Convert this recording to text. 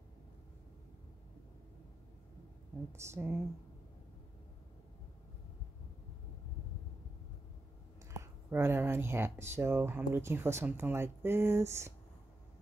Let's see. Radharani hat. So I'm looking for something like this.